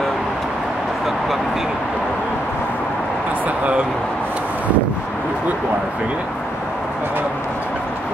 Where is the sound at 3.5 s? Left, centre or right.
Right.